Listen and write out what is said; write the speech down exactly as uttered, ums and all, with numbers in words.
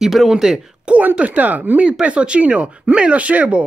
Y pregunté, ¿cuánto está? Mil pesos chino, me lo llevo.